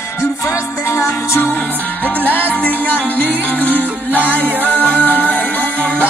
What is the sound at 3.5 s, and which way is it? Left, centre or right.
Music, left.